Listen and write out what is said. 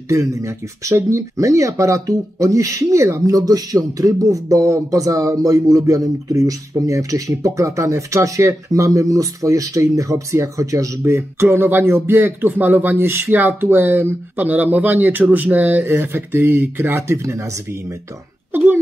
tylnym, jak i w przednim. Menu aparatu onieśmiela mnogością trybów, bo poza moim ulubionym, który już wspomniałem wcześniej, poklatane w czasie, mamy mnóstwo jeszcze innych opcji, jak chociażby klonowanie obiektów, malowanie światłem, panoramowanie czy różne efekty kreatywne, nazwijmy to.